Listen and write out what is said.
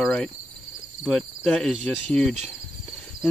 All right, but that is just huge. And